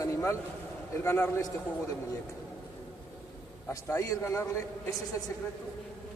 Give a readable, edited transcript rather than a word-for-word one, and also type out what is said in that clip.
Animal es ganarle este juego de muñeca. Hasta ahí es ganarle, ese es el secreto.